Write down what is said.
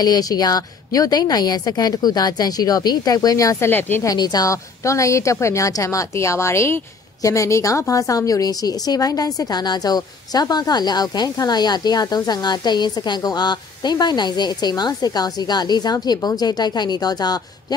လျက်ရှိရာ မြို့သိမ်းနိုင်ရန်စခန်းတစ်ခုသာကျန်ရှိတော့ပြီး တိုက်ပွဲများဆက်လက်ပြင်းထန်နေကြောင်း တော်လှန်ရေးတပ်ဖွဲ့များထံမှသိရပါသည်။ ယမန်နေ့က ဘာဆောင်မြို့တွင်ရှိ အရှေ့ပိုင်းတိုင်းစစ်ဌာနချုပ် ရပခလက်အောက်ခံ ခလရ135တပ်ရင်းစခန်းကုန်းအား သိမ်းပိုက်နိုင်စဉ်အချိန်မှာ စစ်ကောင်စီက လေကြောင်းဖြင့်ပုံကျဲတိုက်ခိုက်နေသောကြောင့်